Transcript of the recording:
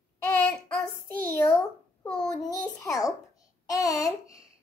And a seal who needs help, and